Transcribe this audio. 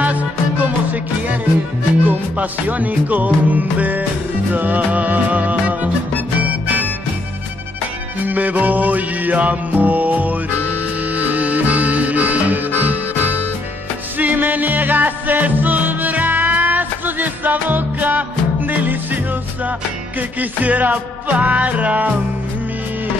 Como se quiere, con pasión y con verdad. Me voy a morir. Si me niegas esos brazos y esa boca deliciosa que quisiera para mí.